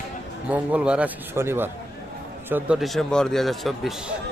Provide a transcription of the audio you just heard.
মঙ্গলবার, আজকে শনিবার, 14 ডিসেম্বর 2024।